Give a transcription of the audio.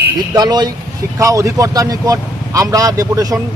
বিদ্যালয় শিক্ষা অধিকর্তার নিকট আমরা ডেপুটেশন।